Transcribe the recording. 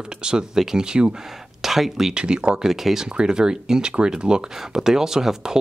So that they can hew tightly to the arc of the case and create a very integrated look, but they also have pull.